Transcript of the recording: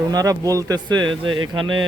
ওনারা বলতেছে যে এখানে